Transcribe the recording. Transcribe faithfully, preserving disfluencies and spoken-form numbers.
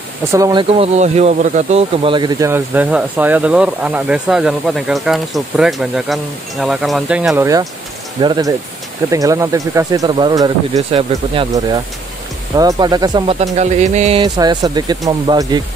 Assalamualaikum warahmatullahi wabarakatuh. Kembali lagi di channel desa saya, Dulur, anak desa. Jangan lupa tinggalkan subrek dan jangan nyalakan loncengnya, Lur ya, biar tidak ketinggalan notifikasi terbaru dari video saya berikutnya, Dulur ya. E, pada kesempatan kali ini saya sedikit membagi.